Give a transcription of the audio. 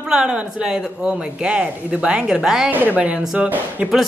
അപ്പോഴാണ് മനസ്സിലായത്, ഓ my God, ഇത് ഭയങ്കര ഭയങ്കര പണിയാണ്. സോ ഇപ്പോഴും.